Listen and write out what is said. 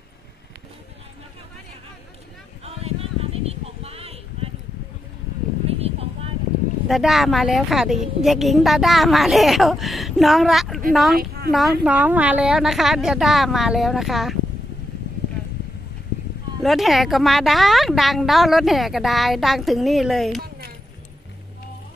ดาด้ามาแล้วค่ะเด็กหญิงดาด้ามาแล้ว น้องละน้องน้องน้องมาแล้วนะคะดาด้ามาแล้วนะคะ รถแห่ก็มาดังดังเนาะรถแห่ก็ได้ดังถึงนี่เลย